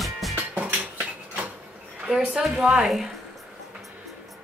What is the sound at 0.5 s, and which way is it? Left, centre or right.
Music, right.